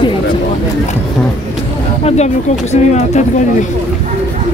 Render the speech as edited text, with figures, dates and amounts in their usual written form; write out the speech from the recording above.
Pa dobro, koliko sam imala tad godine.